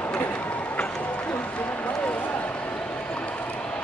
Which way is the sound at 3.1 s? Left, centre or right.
Left.